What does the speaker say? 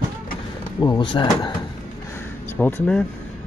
Whoa, what's that? It's Molten Man?